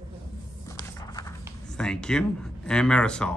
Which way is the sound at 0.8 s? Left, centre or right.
Centre.